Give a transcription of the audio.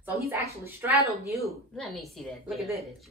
So he's actually straddled you. Let me see that. Look at this.